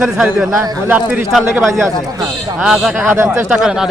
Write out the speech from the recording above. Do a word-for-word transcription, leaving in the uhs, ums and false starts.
ছাড়ি দিবেন না? তাহলে আর তিরিশটার লেগে বাজি আছে। আচ্ছা কাকা, দেন, চেষ্টা করেন। আর।